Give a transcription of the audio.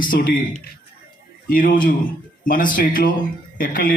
తోటి ఈరోజు మన స్టేట్లో ఎక్కడ.